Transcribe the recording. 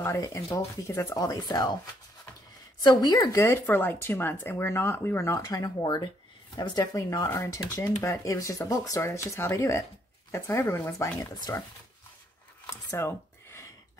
Bought it in bulk because that's all they sell. So we are good for like 2 months, and we were not trying to hoard. That was definitely not our intention, but it was just a bulk store. That's just how they do it. That's how everyone was buying at the store. So